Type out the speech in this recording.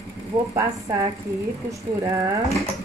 Vou passar aqui, costurar.